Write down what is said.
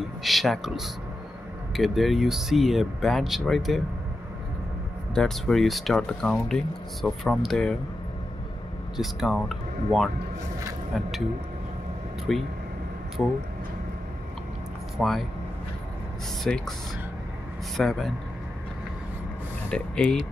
Shackles. Okay, there you see a badge right there. That's where you start the counting. So from there, just count 1 and 2, 3, 4, 5, 6, 7 and 8.